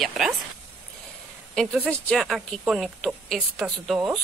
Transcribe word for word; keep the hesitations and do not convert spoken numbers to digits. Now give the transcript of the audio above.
Atrás. Entonces ya aquí conecto estas dos.